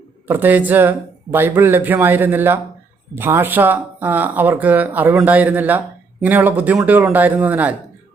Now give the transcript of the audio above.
പ്രത്യേകിച്ച് ബൈബിൾ ലഭ്യമായിരുന്നില്ല, ഭാഷ അവർക്ക് അറിവുണ്ടായിരുന്നില്ല. ഇങ്ങനെയുള്ള ബുദ്ധിമുട്ടുകൾ ഉണ്ടായിരുന്നതിനാൽ.